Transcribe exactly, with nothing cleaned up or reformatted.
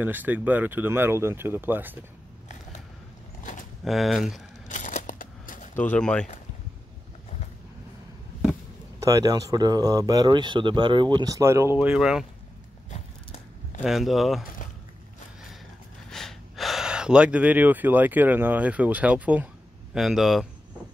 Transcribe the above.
Gonna stick better to the metal than to the plastic. And those are my tie downs for the uh, battery, so the battery wouldn't slide all the way around. And uh, like the video if you like it, and uh, if it was helpful, and uh,